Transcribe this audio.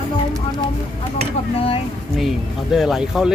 เอานมเอานมเอานมกับเนย นี่ออเดอร์ไหลเข้า